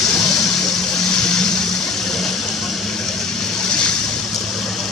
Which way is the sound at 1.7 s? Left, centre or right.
Centre.